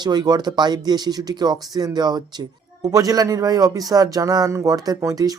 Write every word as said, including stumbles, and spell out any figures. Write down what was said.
ওই গর্তে পাইপ দিয়ে শিশুটিকে অক্সিজেন দেওয়া হচ্ছে। উপজেলা নির্বাহী অফিসার জানান, গর্তের পঁয়ত্রিশ।